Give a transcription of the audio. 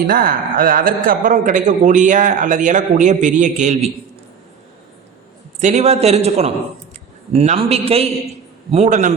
அது அதற்கு அப்புறம் கிடைக்கக்கூடிய அல்லது எழக்கூடிய பெரிய கேள்வி. தெளிவாக தெரிஞ்சுக்கணும். நம்பிக்கை, மூட.